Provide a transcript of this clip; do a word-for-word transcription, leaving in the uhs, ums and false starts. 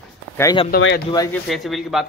Guys हम तो भाई अज्जू भाई के फेस रिवील की बात।